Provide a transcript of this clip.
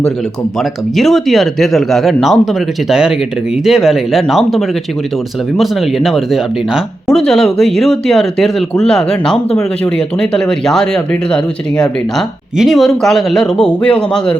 நண்பர்களுக்கும் வணக்கம். 26 தேர்தலுக்காக நாம் தமிழர் கட்சி தயாராகிட்டு இருக்கு. இதே வேளையில நாம் தமிழர் கட்சி குறித்த ஒரு சில விமர்சனங்கள் என்ன வருது அப்படின்னா, முடிஞ்ச அளவுக்கு 26 தேர்தலுக்குள்ளாக நாம் தமிழர் கட்சியுடைய துணைத் தலைவர் யாரு அப்படின்றத அறிவிச்சிட்டீங்க அப்படின்னா இனி வரும் காலங்களில் ரொம்ப உபயோகமாக இருக்கும்.